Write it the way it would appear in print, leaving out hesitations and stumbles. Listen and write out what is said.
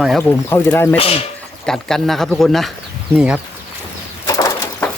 น่อยครับผมเขาจะได้ไม่ต้องกัดกันนะครับ ทุกคนนะนี่ครับ